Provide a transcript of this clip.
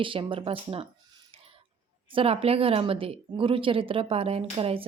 डिसेंबरपासनं जर आपल्या घरामध्ये गुरुचरित्र पारायण करायचं.